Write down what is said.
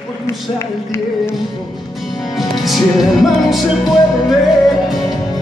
Por cruzar el tiempo, si el alma no se puede ver.